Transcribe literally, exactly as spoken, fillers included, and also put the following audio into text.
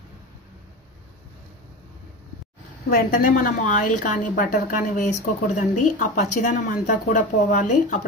వెంటనే మనం ఆయిల్ కానీ బటర్ కానీ వేసుకోకూడదండి. ఆ పచ్చిదనం అంతా కూడా పోవాలి. అప్పుడు.